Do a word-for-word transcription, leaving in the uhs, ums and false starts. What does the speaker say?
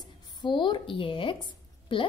four x plus.